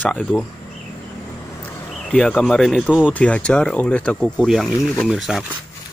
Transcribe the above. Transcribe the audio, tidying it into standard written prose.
Itu. Dia kemarin itu dihajar oleh tekukur yang ini pemirsa.